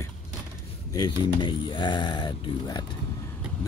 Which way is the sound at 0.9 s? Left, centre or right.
Left.